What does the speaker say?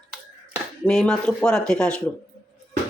মেয়ে মাত্র পড়া থেকে আসলো।